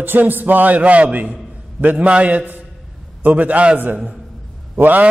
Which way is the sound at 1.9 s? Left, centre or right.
Right.